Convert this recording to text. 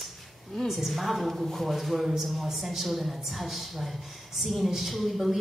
'Tis my vocal cords, words are more essential than a touch, but seeing is truly believing.